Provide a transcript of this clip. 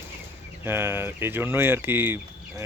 এই জন্যই আর কি।